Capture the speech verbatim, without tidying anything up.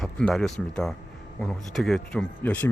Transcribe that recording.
바쁜 날이었습니다. 오늘 되게 좀 열심히.